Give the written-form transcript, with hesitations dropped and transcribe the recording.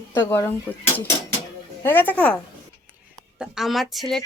তো গরম করছি, হয়ে গেছে খাওয়া। তো আমার ছেলে।